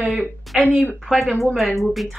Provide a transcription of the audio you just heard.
Any pregnant woman will be